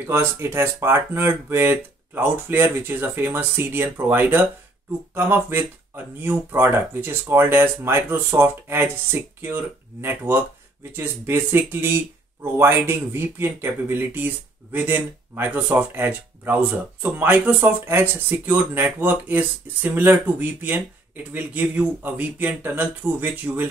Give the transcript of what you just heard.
Because it has partnered with Cloudflare, which is a famous CDN provider, to come up with a new product which is called as Microsoft Edge Secure Network, which is basically providing VPN capabilities within Microsoft Edge browser. So Microsoft Edge Secure Network is similar to VPN. It will give you a VPN tunnel through which you will